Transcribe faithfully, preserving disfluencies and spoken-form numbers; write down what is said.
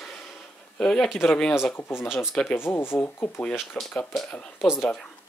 jak i do robienia zakupów w naszym sklepie w w w kropka kupujesz kropka p l. Pozdrawiam.